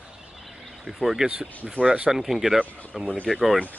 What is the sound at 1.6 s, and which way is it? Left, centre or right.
Speech, right.